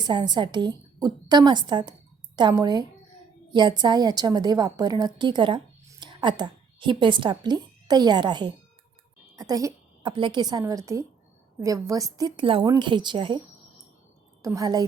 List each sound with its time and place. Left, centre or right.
0.0 s a woman's voice: centre
14.4 s a woman's voice: centre